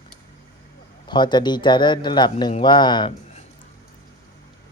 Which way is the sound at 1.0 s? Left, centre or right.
Centre.